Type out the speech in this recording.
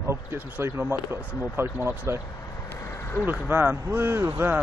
I'll get some sleep and I might put some more Pokemon up today. Oh, look, a van. Woo, a van.